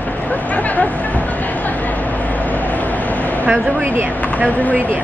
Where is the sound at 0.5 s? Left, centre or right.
Left.